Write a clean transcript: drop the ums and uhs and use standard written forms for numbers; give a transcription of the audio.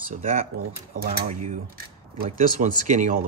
So that will allow you, like this one's skinny all the